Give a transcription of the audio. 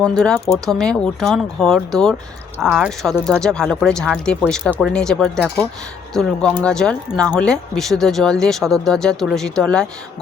বন্ধুরা, প্রথমে উঠোন, ঘর দোর আর সদর দরজা ভালো করে ঝাঁট দিয়ে পরিষ্কার করে নিয়েছে। এরপর দেখো গঙ্গা জল না হলে বিশুদ্ধ জল দিয়ে সদর দরজা, তুলসী তলায়।